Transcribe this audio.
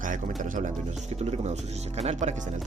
Caja de comentarios hablando y no suscritos, les recomiendo suscribirse al canal para que estén al tanto.